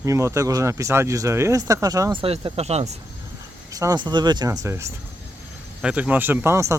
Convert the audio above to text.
Mimo tego, że napisali, że jest taka szansa, jest taka szansa. Szansa to wiecie, na co jest. Jak ktoś ma szympansa,